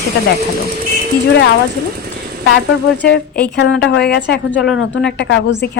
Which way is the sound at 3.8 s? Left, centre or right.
Left.